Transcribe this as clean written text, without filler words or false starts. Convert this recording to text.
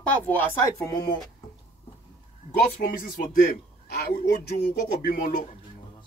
Aside from ọmọ, God's promises for them, ó ju kọ́kọ́ bímọ lọ.